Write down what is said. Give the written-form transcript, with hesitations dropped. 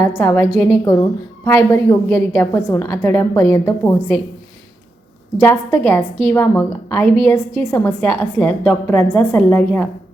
चावा, जेणेकरून फायबर योग्यरित्या पचून आतड्यांपर्यंत पोहोचेल. जास्त गॅस किंवा मग IBSची समस्या असल्यास डॉक्टरांचा सल्ला घ्या.